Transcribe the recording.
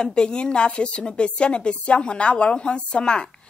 Mbanyin na afei so no basia na basia hɔn awar ho nsɛm a.